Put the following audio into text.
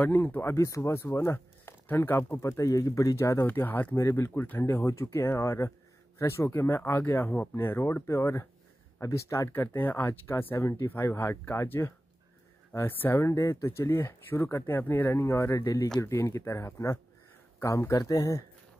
Morning. तो अभी सुबह सुबह ना ठंड का आपको पता ही है कि बड़ी ज़्यादा होती है, हाथ मेरे बिल्कुल ठंडे हो चुके हैं और फ्रेश होके मैं आ गया हूँ अपने रोड पे। और अभी स्टार्ट करते हैं आज का 75 हार्ड का आज 7 डे। तो चलिए शुरू करते हैं अपनी रनिंग और डेली की रूटीन की तरह अपना काम करते हैं।